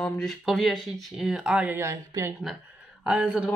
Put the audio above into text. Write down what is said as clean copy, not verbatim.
gdzieś powiesić. Ajajaj, piękne. Ale za